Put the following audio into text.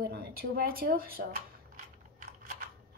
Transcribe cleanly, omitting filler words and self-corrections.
It on a 2x2, so.